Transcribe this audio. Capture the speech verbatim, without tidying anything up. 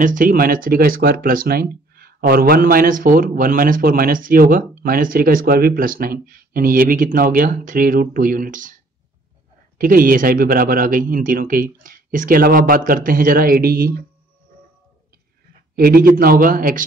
Three minus three का square plus nine और one minus four one minus four minus three होगा, minus three का square भी plus nine, यानी ये भी कितना हो गया three root two units. ठीक है, ये साइड भी बराबर आ गई इन तीनों के ही। इसके अलावा आप बात करते हैं जरा एडी की। एडी कितना होगा, एक्स।